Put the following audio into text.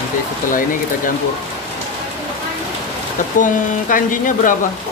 Nanti setelah ini kita campur. Tepung kanjinya berapa?